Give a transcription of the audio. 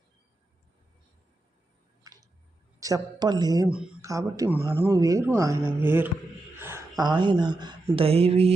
చెప్పలేము. కాబట్టి మనము వేరు, ఆయన వేరు. ఆయన దైవీ.